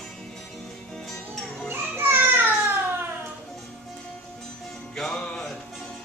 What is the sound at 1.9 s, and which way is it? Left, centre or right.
Baby cry, right.